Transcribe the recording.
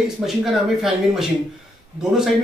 इस मशीन का नाम है fan wheel machine. दोनों साइड।